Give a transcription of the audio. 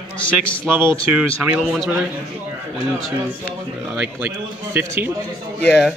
6 level 2s. How many level 1s were there? 1, 2, like 15? Yeah.